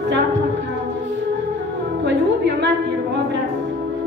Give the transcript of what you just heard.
Zaplakao, poljubio materu obraz.